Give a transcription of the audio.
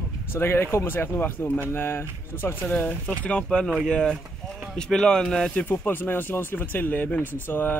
Så det kommer seg etter hvert nå, men som sagt så er det første kampen, og vi spiller en type fotball som er ganske vanskelig å få til i begynnelsen, så.